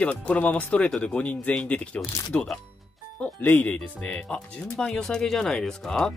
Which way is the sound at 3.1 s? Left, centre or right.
Left.